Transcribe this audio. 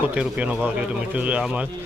71 રૂપિયાનો ભાવ થયો. તમે જોજો આ માલ.